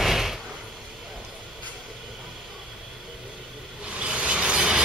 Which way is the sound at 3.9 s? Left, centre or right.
Right.